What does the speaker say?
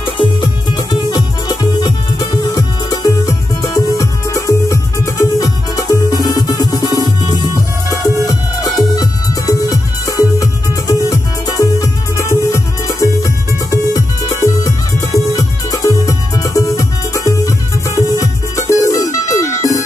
(no speech)